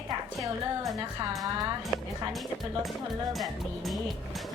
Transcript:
กับเทรลเลอร์นะคะ เห็นไหมคะ นี่จะเป็นรถเทรลเลอร์แบบนี้